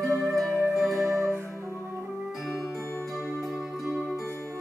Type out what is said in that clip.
(no speech)